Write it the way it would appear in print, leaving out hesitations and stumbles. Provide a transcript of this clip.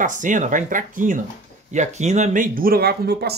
Sena, vai entrar quina. E a quina é meio dura lá pro meu parceiro.